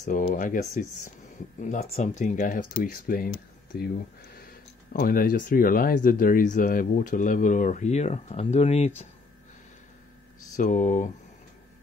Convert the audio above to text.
So I guess it's not something I have to explain to you. Oh, and I just realized that there is a water leveler here underneath. So